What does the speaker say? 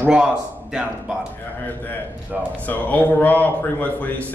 Draws down at the bottom. Yeah, I heard that. So overall, pretty much what he said.